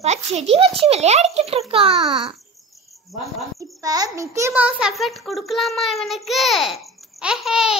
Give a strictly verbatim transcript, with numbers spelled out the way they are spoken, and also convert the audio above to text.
செடி வச்சு விளையாடிக்கிட்டு இருக்கான். இப்ப Mickey mouse effect கொடுக்கலாமா இவனுக்கு? ஏஹே.